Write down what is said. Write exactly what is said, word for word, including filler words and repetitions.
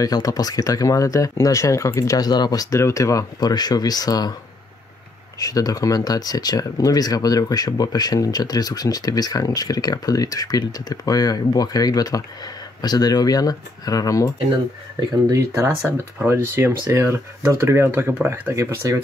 Įkelta paskaita, kaip matote. Na, šiandien kokį didžiausią darbą pasidariau, tai va, parašiau visą šitą dokumentaciją čia. Nu, viską padariau, kas čia buvo per šiandien, čia trys tūkstančiai, tai viską angliškai reikėjo padaryti, užpildyti, taip, oi, oi, buvo ką veikt, bet va, pasidariau vieną, yra ramu. Šiandien reikia nudažyt terasą, bet parodysiu jums ir dar turiu vieną tokį projektą, kaip ir sakiau.